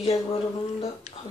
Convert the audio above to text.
Bu arada bunu da.